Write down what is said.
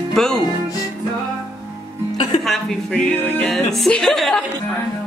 Boo! Happy for you, I guess.